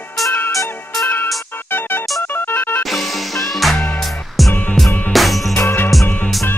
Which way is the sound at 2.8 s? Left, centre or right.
Centre.